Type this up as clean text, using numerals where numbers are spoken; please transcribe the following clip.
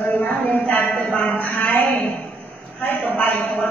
ណានាងកើតទៅបានខែហើយក៏បែក។